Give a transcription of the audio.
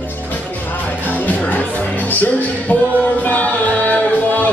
Searching for my